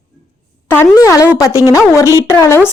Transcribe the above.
தண்ணி அளவு பார்த்தீங்கன்னா 1 லிட்டர் அளவு.